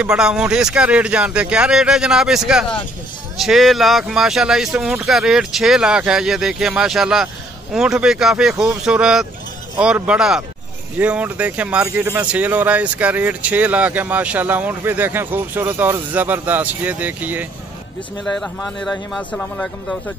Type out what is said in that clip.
बड़ा ऊँट, इसका रेट जानते हैं, क्या रेट है जनाब इसका? 6 लाख। माशाल्लाह इस ऊँट का रेट 6 लाख है। ये देखिए माशाल्लाह ऊँट भी काफ़ी खूबसूरत और बड़ा। ये ऊँट देखें मार्केट में सेल हो रहा है, इसका रेट 6 लाख है माशाल्लाह। ऊँट भी देखें खूबसूरत और ज़बरदस्त। ये देखिए। बिस्मिल्लाहिर्रहमानिर्रहीम। अस्सलाम वालेकुम दोस्तों।